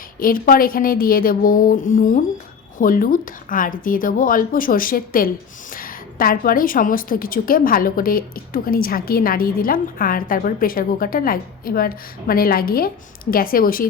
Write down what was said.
এরপর এখানে দিয়ে দেব নুন, হলুদ আর দিয়ে দেবো অল্প সর্ষের তেল। তারপরে সমস্ত কিছুকে ভালো করে একটুখানি ঝাঁকিয়ে নাড়িয়ে দিলাম। আর তারপরে প্রেশার কুকারটা এবার মানে লাগিয়ে গ্যাসে বসিয়ে।